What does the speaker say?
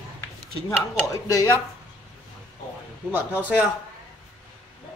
Chính hãng của XDF, nguyên bản theo xe.